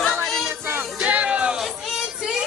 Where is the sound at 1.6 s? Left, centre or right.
Centre.